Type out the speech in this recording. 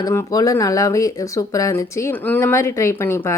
அது போல் நல்லாவே சூப்பராக இருந்துச்சு. இந்த மாதிரி ட்ரை பண்ணி பாருங்க.